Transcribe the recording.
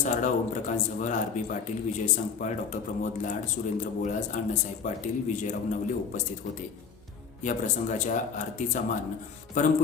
Sarda, Omprakash Jhavar, RB Patil, Vijay Sankpal, doctor Pramod Lad, Surendra Bolaj, Annasaheb Patil, Vijayrao Navale उपस्थित होते. या प्रसंगाच्या आरतीचा मान परमपूज्य.